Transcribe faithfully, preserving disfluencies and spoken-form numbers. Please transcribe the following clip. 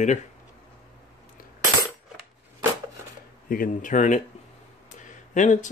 You can turn it, and it's